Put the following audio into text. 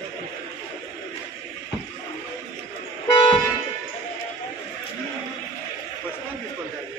First time తీసుకోండి.